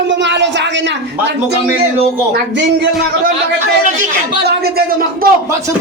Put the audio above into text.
Pumalo sa akin na. Ba't mo kami niloko? Nagdinggil mga kabayan. Bakit kayo tumakbo? Ba't sa